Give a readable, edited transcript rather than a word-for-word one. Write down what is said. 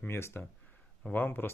место. Вам просто.